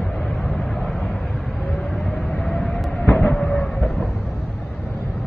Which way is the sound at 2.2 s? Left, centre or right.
Left.